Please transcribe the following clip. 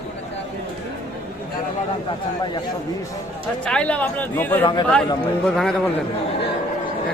চাইলাম আপনার। 90 ভাঙাতে বললাম ভাই। 90 ভাঙাতে বললেন।